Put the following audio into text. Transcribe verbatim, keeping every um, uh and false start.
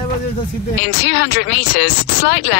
In two hundred meters, slight left.